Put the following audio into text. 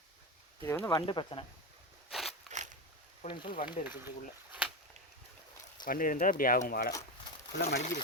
இது வந்து வண்டு பிரச்சனை. Full and full வண்டு இருக்குது இதுக்குள்ளே. வண்டு இருந்தால் இப்படி ஆகும். வாழை ஃபுல்லாக மடிஞ்சிருச்சு.